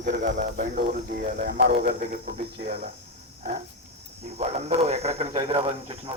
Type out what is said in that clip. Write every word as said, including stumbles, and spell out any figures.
తిరగాల, బైండ్ ఓవర్లు చేయాలా, ఎంఆర్ఓ గారి దగ్గర ప్రొడ్యూస్ చేయాలా? ఆ? ఈ వాళ్ళందరూ ఎక్కడెక్కడి నుంచి, హైదరాబాద్ నుంచి వచ్చిన.